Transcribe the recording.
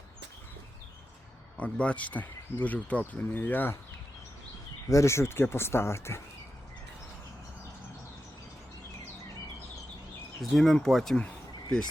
От бачите, дуже втоплені. Я вирішив таке поставити. Знімемо потім.